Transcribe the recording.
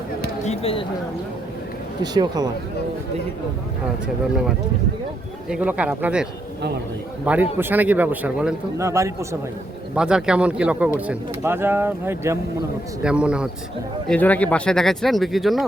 কি পেয়েছে? কৃষি ও খামার। আচ্ছা, ধন্যবাদ। এগুলো কার, আপনাদের? আমার ভাই। বাড়ির পোষা নাকি ব্যবসার, বলেন তো? না, বাড়ির পোষা ভাই। বাজার কেমন কি লক্ষ্য করছেন? বাজার ভাই ড্যাম মনে হচ্ছে। ড্যাম মনে হচ্ছে। এই জোড়া কি বাসায় দেখাচ্ছিলেন বিক্রির জন্য?